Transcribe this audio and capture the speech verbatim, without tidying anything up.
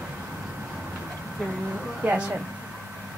Yeah, sin.